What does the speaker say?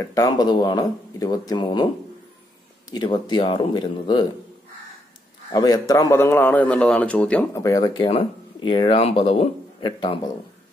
എട്ടാം പദവുമാണ് 23ഉം 26ഉം വരുന്നത്. അവ എത്രാം പദങ്ങളാണ് എന്നുള്ളതാണ് ചോദ്യം. അപ്പോൾ ഏതൊക്കെയാണ്? ഏഴാം പദവും എട്ടാം പദവും.